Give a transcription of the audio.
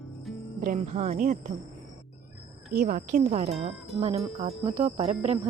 బ్రహ్మ అని అర్థం. ఈ వాక్యం ద్వారా మనం ఆత్మతో పరబ్రహ్మ.